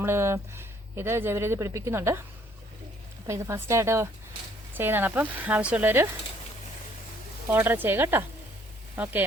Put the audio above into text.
നമ്മൾ ഇത് ജൈവരീതി പിടിപ്പിക്കുന്നുണ്ട്. അപ്പോൾ ഇത് ഫസ്റ്റായിട്ട് ചെയ്യുന്നതാണ്. അപ്പം ആവശ്യമുള്ളവർ ഓർഡർ ചെയ്യുക കേട്ടോ. ഓക്കെ.